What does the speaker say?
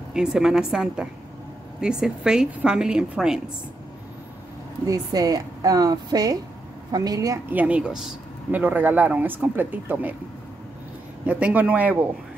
En Semana Santa. Dice Faith, Family and Friends. Dice fe, familia y amigos. Me lo regalaron, es completito, miren. Ya tengo nuevo.